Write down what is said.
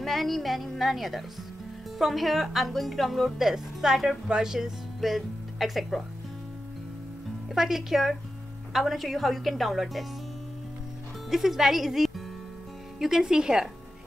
Many, many, many others. From here, I'm going to download this flatter brushes with etc. If I click here, I want to show you how you can download this. This is very easy. You can see here.